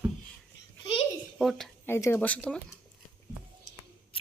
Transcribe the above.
ওঠ, এক জায়গায় বসো তোমার।